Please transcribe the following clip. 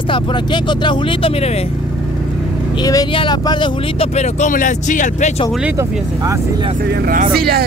Por aquí encontré a Julito, mire, ve. Y venía a la par de Julito, pero cómo le chilla el pecho a Julito, fíjese. Ah, sí, le hace bien raro. Sí, le hace.